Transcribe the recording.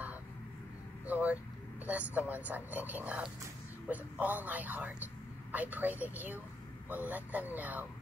Lord, bless the ones I'm thinking of. With all my heart, I pray that you will let them know.